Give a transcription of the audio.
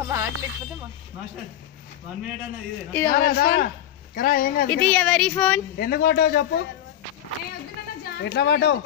Master 1 minute అన్నది ఇదేనా? ఇది ఎవరి ఫోన్? కరా ఏం కాదు. ఇది ఎవరి ఫోన్? ఎందుకు పడ్డావు చెప్పు, ఎట్లా పడ్డావు?